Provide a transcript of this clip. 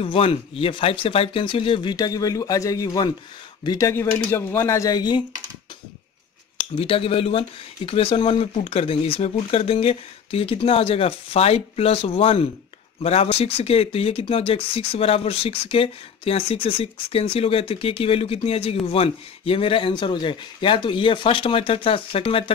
1। ये 5 से 5 कैंसिल हो जाएगी, बीटा की वैल्यू आ जाएगी 1। बीटा की वैल्यू जब 1 आ जाएगी, बीटा की वैल्यू 1 इक्वेशन 1 में पुट कर देंगे, इसमें पुट कर देंगे तो ये कितना आ जाएगा 5 प्लस 1 बराबर 6 के, तो ये कितना हो जाएगा 6 बराबर 6 के, तो यहाँ 6 6 कैंसिल हो गया, तो के की वैल्यू कितनी आ जाएगी 1। ये मेरा आंसर हो जाएगा। या तो ये फर्स्ट मेथड था, सेकंड मेथड।